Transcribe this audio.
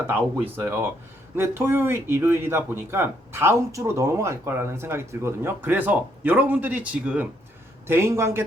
나오고 있어요. 근데 토요일, 일요일이다 보니까 다음 주로 넘어갈 거라는 생각이 들거든요. 그래서 여러분들이 지금 대인관계